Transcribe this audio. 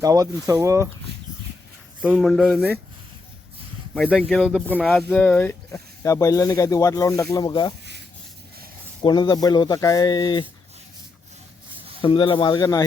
गावातील सर्व तरुण मंडळीने मैदान केलं होतं, पण आज या बैलाने काय ते वाट लावून टाकलं बघा. कोणाचा बैल होता काय समजायला मार्ग नाही.